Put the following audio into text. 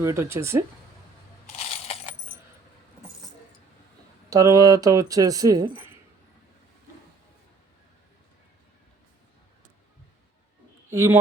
Wait వచ్చేసి. తర్వాత వచ్చేసి ఈ.